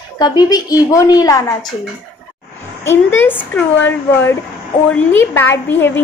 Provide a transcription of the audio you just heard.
कभी भी ईगो नहीं लाना चाहिए। In this cruel world, only bad behaving.